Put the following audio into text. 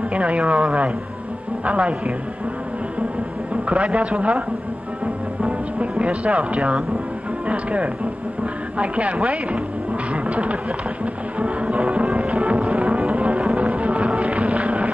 You know, you're all right. I like you. Could I dance with her? Speak for yourself, John. Ask her. I can't wait.